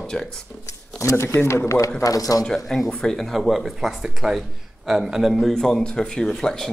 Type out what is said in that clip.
Objects. I'm going to begin with the work of Alexandra Engelfriet and her work with plastic clay, and then move on to a few reflections.